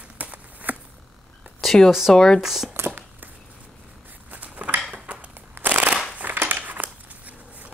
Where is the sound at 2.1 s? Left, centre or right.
Centre.